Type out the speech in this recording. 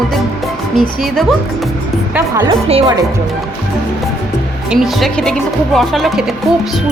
মধ্যে মিশিয়ে দেবো একটা ভালো ফ্লেভারের জন্য। এই মিষ্টিটা খেতে কিন্তু খুব রসালো, খেতে খুব।